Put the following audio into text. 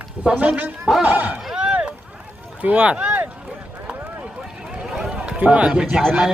สอง หนึ่ง ไป จวด จวด ไปเช็คสายใหม่